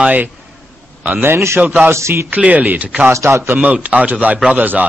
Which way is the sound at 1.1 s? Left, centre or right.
Right.